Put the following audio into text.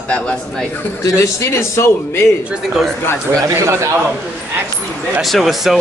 That last night. Dude, this shit is so mid. Tristan goes, guys, Wait, I think about the album. Actually mid. That shit was so